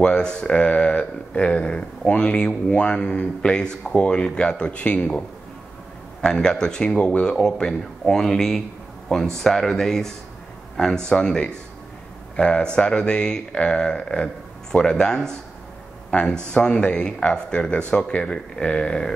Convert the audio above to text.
Was only one place called Gato Chingo. And Gato Chingo will open only on Saturdays and Sundays. Saturday for a dance, and Sunday after the soccer.